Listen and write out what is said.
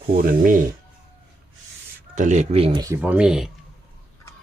คู่นั้นมี แต่เลขวิ่งนี่สิบ่มี